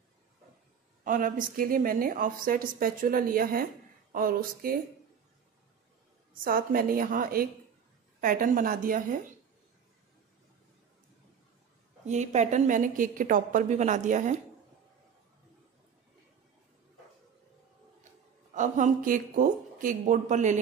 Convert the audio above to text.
और अब इसके लिए मैंने ऑफसेट स्पैचुला लिया है और उसके साथ मैंने यहाँ एक पैटर्न बना दिया है। यही पैटर्न मैंने केक के टॉप पर भी बना दिया है। अब हम केक को केक बोर्ड पर ले लेंगे।